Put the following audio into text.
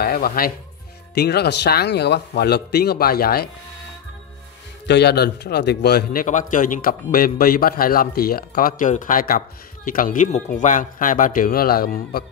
Và hay, tiếng rất là sáng nha các bác, và lực tiếng ở ba giải. Chơi gia đình rất là tuyệt vời. Nếu các bác chơi những cặp BMP Bass 25 thì các bác chơi được hai cặp, chỉ cần ghép một con vang 2-3 triệu nữa là.